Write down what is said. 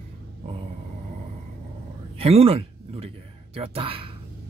행운을 누리게 되었다.